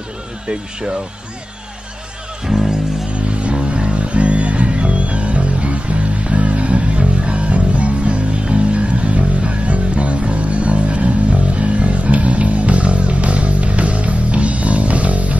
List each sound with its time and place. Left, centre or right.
0.5 s speech: right
2.4 s music: centre
3.1 s music: right